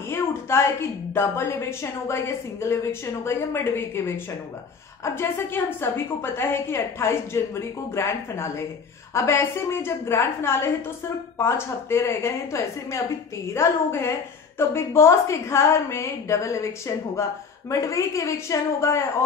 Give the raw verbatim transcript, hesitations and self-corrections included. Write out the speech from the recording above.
ये उठता है कि डबल इविक्शन होगा या सिंगल इविक्शन होगा या mid week eviction होगा। अब जैसा कि हम सभी को पता है कि अट्ठाईस जनवरी को ग्रैंड फिनाले है। अब ऐसे में जब ग्रैंड फिनाले है तो सिर्फ पांच हफ्ते रह गए हैं, तो ऐसे में अभी तेरह लोग हैं, तो बिग बॉस के घर में डबल इविक्शन होगा, mid week eviction होगा।